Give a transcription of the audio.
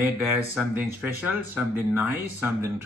Made something special, something nice, something.